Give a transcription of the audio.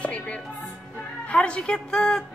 Trade routes. How did you get the...